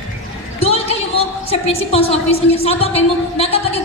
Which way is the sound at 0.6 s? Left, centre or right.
Centre.